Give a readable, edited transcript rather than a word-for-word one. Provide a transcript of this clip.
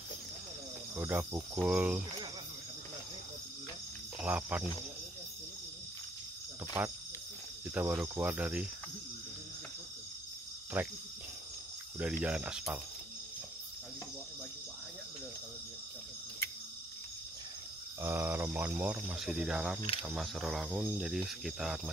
Udah pukul 8 tepat, kita baru keluar dari trek, udah di jalan aspal. Rombongan Mor masih di dalam sama Sarolangun, jadi sekitar.